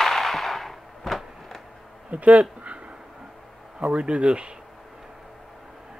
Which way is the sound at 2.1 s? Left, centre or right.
Right.